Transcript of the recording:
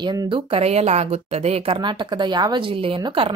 ಎಂದು ಕರೆಯಲಾಗುತ್ತದೆ? ಕರ್ನಾಟಕದ ಯಾವ ಜಿಲ್ಲೆಯನ್ನು?